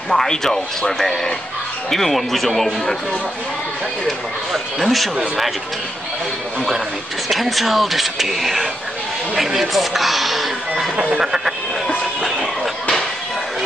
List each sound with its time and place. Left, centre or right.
0.1 s speech: centre
4.5 s speech: centre
7.2 s speech: centre
11.1 s speech: centre